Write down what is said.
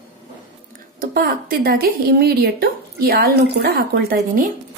ತುಪ್ಪ ಹಾಕ್ತಿದ್ದಾಗೆ ಇಮಿಡಿಯೇಟ್ ಈ ಹಾಲನ್ನು ಕೂಡ ಹಾಕೊಳ್ತಾ ಇದ್ದೀನಿ.